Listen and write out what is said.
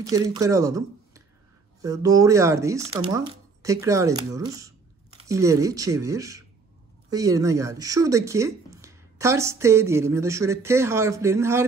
Bir kere yukarı alalım. Doğru yerdeyiz ama tekrar ediyoruz. İleri çevir ve yerine geldi. Şuradaki ters T diyelim ya da şöyle T harflerinin her